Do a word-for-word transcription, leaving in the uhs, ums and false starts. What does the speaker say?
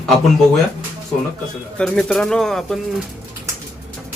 आपण बघूया सोनं कसं. तर मित्रांनो, आपण.